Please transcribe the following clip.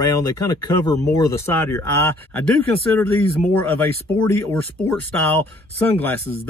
They kind of cover more of the side of your eye. I do consider these more of a sporty or sport style sunglasses.